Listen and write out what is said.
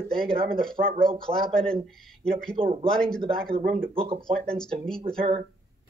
Thing, and I'm in the front row clapping, and people are running to the back of the room to book appointments to meet with her.